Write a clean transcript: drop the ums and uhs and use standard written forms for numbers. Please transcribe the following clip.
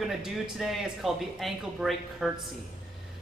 Going to do today is called the ankle break curtsy.